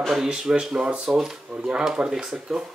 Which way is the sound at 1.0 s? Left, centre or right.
Centre.